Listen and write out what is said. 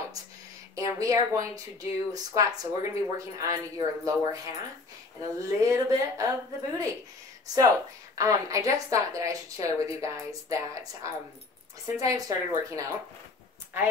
And we are going to do squats. So we're going to be working on your lower half and a little bit of the booty. So I just thought that I should share with you guys that since I have started working out, I